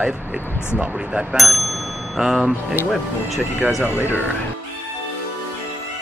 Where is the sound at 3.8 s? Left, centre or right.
Right.